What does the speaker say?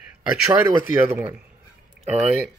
I tried it with the other one, all right?